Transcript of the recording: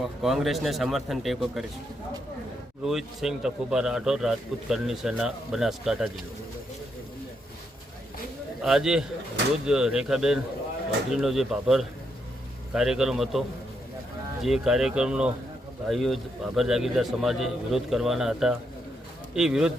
કોંગ્રેસને સમર્થન ટેકો કરીશું. રોહિત સિંહ તખુભા રાઠોડ, રાજપૂત કરણી સેના, બનાસકાંઠા જિલ્લો. આજે રોજ રેખાબેન ચૌધરીનો જે ભાભર કાર્યક્રમ હતો, જે કાર્યક્રમનો ભાઈઓ ભાભર જાગીરદાર સમાજે વિરોધ કરવાના હતા, એ વિરોધ.